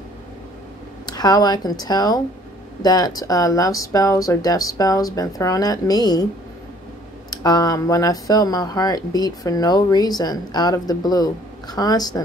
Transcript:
How I can tell that love spells or death spells been thrown at me, when I feel my heart beat for no reason out of the blue, constantly.